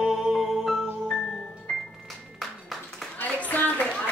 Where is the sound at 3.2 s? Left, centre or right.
Left.